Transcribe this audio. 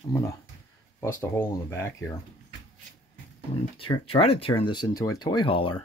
I'm gonna bust a hole in the back here. I'm gonna try to turn this into a toy hauler.